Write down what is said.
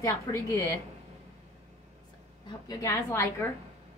Out pretty good. I hope you guys like her.